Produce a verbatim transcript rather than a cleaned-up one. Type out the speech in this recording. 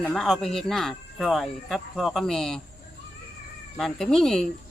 น่ะมาเอาไปเฮ็ดหน้าซอยกับพ่อกับแม่ บ้านก็มี